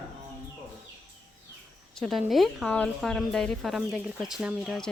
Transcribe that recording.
చూడండి, ఆవుల form, dairy form దగ్గరికి వచ్చినాం ఈరోజు.